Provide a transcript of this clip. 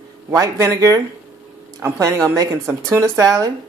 White vinegar. I'm planning on making some tuna salad.